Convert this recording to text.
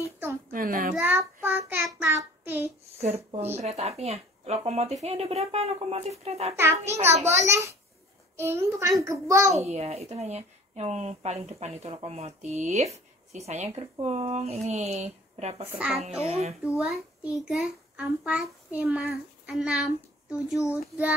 Hitung. Mana? Berapa kereta api? Gerbong kereta apinya. Lokomotifnya ada berapa lokomotif kereta api? Tapi nggak boleh. Ini bukan gerbong. Iya, itu hanya yang paling depan itu lokomotif, sisanya gerbong. Ini berapa gerbongnya? 1, 2, 3, 4, 5, 6, 7, 8.